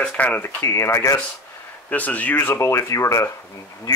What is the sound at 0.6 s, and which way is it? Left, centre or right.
Speech, left.